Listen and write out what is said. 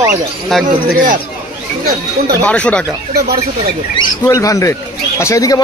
একদম দেখে নিন। 1200 টাকা, এটা 1200 টাকা জোড়া, 1200। আচ্ছা, এদিকে।